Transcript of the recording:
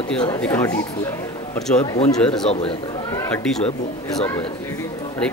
They cannot eat food और जो है बोन जो है रिजॉर्ब हो जाता है, हड्डी जो है वो रिजॉर्ब हो जाती है। और एक।